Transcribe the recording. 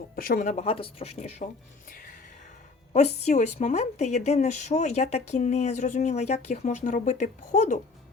Причому набагато страшнішого. Ось ці ось моменти. Єдине, що я так і не зрозуміла, як їх можна робити по ходу.